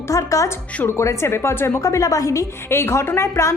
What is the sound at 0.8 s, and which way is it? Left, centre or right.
Speech, left.